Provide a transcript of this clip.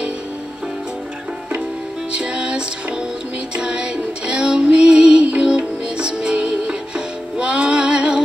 Just hold me tight and tell me you'll miss me while.